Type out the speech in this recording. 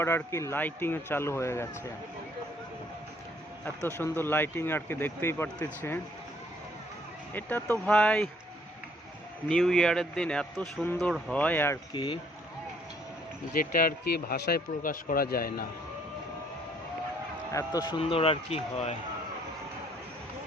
আর কি লাইটিং চালু হয়ে গেছে। এত সুন্দর লাইটিং আর কি দেখতেই পারতেছে। এটা তো ভাই নিউ ইয়ারের দিন এত সুন্দর হয় আর কি, যেটা আর কি ভাষায় প্রকাশ করা যায় না, এত সুন্দর আর কি হয়।